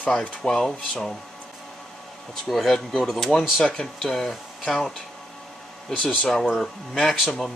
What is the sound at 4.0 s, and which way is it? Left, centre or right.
Speech, centre.